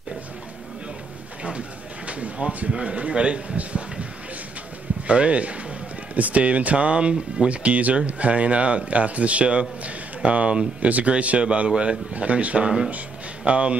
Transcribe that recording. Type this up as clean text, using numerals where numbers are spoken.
Can't be fucking hot in here. Ready? All right. It's Dave and Tom with Geezer hanging out after the show. It was a great show, by the way. Had a good Thanks very time. much.